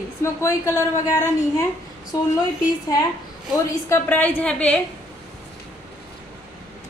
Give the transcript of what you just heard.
इसमें कोई कलर वगैरह नहीं है, सोलो ही पीस है। और इसका प्राइस है बे।